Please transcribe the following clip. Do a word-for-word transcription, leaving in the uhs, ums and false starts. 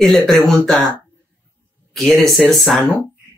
Y le pregunta, ¿quieres ser sano?